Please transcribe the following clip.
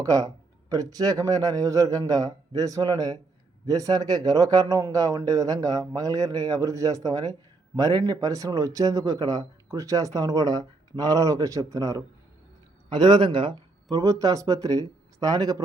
ఒక ప్రత్యేకమైన నియోజకవర్గంగా దేశంలోనే దేశానికే గర్వకారణంగా ఉండే విధంగా మంగళగిరిని అభివృద్ధి చేస్తామని, మరిన్ని పరిశ్రమలు వచ్చేందుకు ఇక్కడ కృషి చేస్తామని కూడా నారా లోకేష్ చెప్తున్నారు. అదేవిధంగా ప్రభుత్వ ఆసుపత్రి స్థానిక.